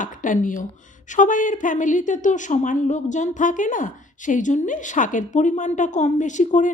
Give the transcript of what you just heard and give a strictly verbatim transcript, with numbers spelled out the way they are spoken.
শাকটা নিও। সবাইয়ের ফ্যামিলিতে তো সমান লোকজন থাকে না, সেই জন্যে শাকের পরিমাণটা কম বেশি করে।